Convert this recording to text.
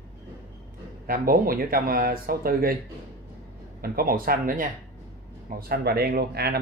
RAM 4 bộ nhớ trong 64 GB. Mình có màu xanh nữa nha, màu xanh và đen luôn. A5.